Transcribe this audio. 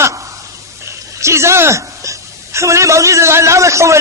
ကြည်စမ်း မလေး မောင်ကြီးစကား နားမထောင်ဘဲ